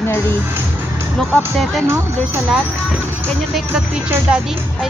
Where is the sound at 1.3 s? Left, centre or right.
Centre.